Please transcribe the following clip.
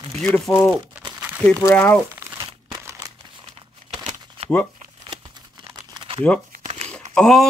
beautiful paper out. Whoop. Yep. Oh,